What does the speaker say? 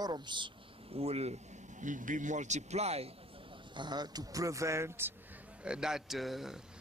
Forums will be multiplied to prevent that.